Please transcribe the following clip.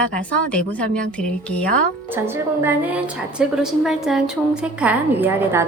가서 내부 설명 드릴게요. 전실 공간은 좌측으로 신발장 총 3칸 위아래 나눠.